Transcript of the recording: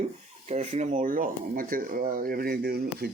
ടെറസിന്റെ മുകളിലോ മറ്റ് എവിടെയെങ്കിലും.